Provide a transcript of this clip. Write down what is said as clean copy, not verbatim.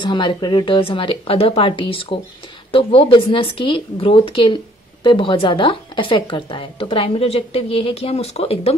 हमारे क्रेडिटर्स, हमारे other parties को, तो वो बिजनेस की ग्रोथ के पे बहुत ज्यादा इफेक्ट करता है। तो प्राइमरी ऑब्जेक्टिव ये है कि हम उसको एकदम